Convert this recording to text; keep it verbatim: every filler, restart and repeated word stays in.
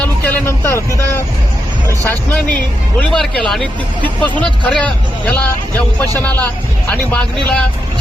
चालू केल्यानंतर तिथं शासनाने गोळीबार केला आणि ति- तिथपासूनच खऱ्या याला या उपोषणाला आणि मागणीला.